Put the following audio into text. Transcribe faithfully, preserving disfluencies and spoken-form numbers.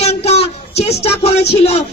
প্রিয়াঙ্কা চেষ্টা করেছিল।